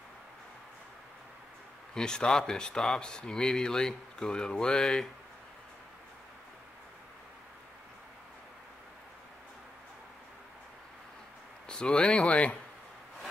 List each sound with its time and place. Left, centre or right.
2.0 s speech: centre
11.6 s speech: centre